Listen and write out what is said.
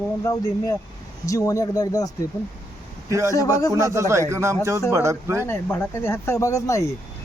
जाऊ दे, मी जीवन एकदा एकदा असते, पण ते अजिबात कुणाचंच सहभागच नाही त्याला काय. ऐकणं, आमच्यावरच भडकतोय. नाही, भडका ह्यात सहभागच नाही.